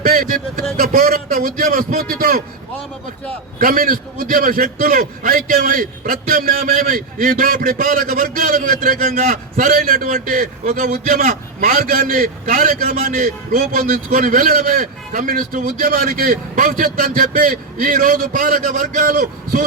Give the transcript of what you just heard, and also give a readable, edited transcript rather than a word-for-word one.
వ్యతిరేక పోరాట ఉద్యమ స్ఫూర్తితో వామపక్ష కమ్యూనిస్టు ఉద్యమ శక్తులు ఐక్యమై ప్రత్యామ్నాయమై ఈ దోపిడీ పాలక వర్గాలకు వ్యతిరేకంగా సరైనటువంటి ఒక ఉద్యమ మార్గాన్ని, కార్యక్రమాన్ని రూపొందించుకొని వెళ్ళడమే కమ్యూనిస్టు ఉద్యమానికి భవిష్యత్ అని చెప్పి ఈ రోజు పాలక వర్గాలు.